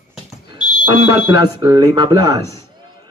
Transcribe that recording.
14-15.